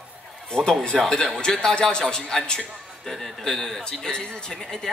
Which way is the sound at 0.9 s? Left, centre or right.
Centre.